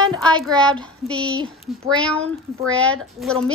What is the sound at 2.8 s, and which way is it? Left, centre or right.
Speech, centre.